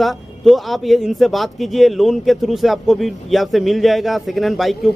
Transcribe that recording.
तो आप ये इनसे बात कीजिए, लोन के थ्रू से आपको भी यहाँ से मिल जाएगा second hand bike के।